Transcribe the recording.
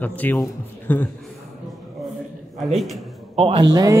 個蕉。 A lake. 哦，a lake。